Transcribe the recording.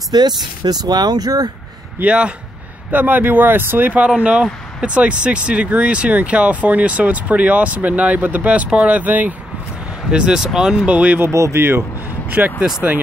This lounger, yeah, that might be where I sleep, I don't know. It's like 60 degrees here in California, so it's pretty awesome at night. But the best part, I think, is this unbelievable view. Check this thing